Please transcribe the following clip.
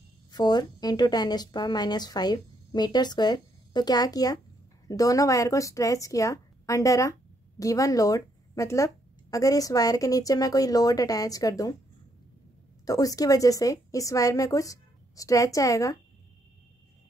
4 into 10⁻⁵ metre square. तो क्या किया, दोनों वायर को स्ट्रेच किया under a given load. मतलब अगर इस वायर के नीचे मैं कोई लोड अटैच कर दूं तो उसकी वजह से इस वायर में कुछ स्ट्रेच आएगा।